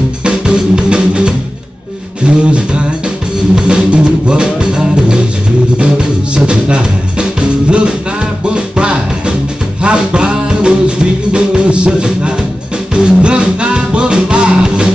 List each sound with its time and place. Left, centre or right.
0.2 s music: right